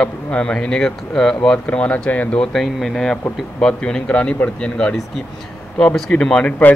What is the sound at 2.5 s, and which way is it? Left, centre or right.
A man's voice, centre.